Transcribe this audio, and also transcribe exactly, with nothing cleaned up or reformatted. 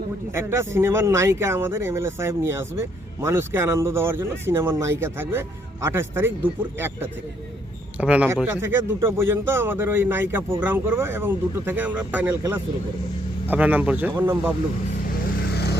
একটা সিনেমার নায়িকা আমাদের এমএলএ সাহেব নিয়ে আসবে মানুষকে আনন্দ দেওয়ার জন্য। সিনেমার নায়িকা থাকবে আঠাশ তারিখ দুপুর একটা থেকে। একটা আপনার নাম পরিচয়? থেকে দুটো পর্যন্ত আমাদের ওই নায়িকা প্রোগ্রাম করবে এবং দুটো থেকে আমরা ফাইনাল খেলা শুরু করব। আপনার নাম পরিচয়? আমার নাম বাবলু ঘোষ।